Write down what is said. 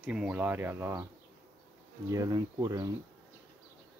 Stimularea la el în curând.